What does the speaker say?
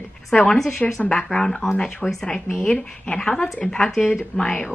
So I wanted to share some background on that choice that I've made and how that's impacted my